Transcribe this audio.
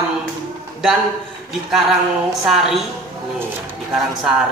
Dan di Karangsari, nih di Karangsari.